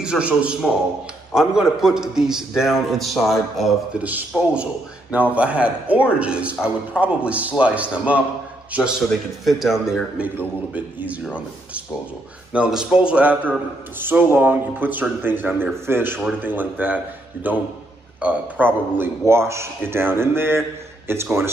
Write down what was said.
These are so small, I'm going to put these down inside of the disposal. Now, if I had oranges, I would probably slice them up just so they could fit down there, make it a little bit easier on the disposal. Now, disposal, after so long, you put certain things down there, fish or anything like that, you don't probably wash it down in there. It's going to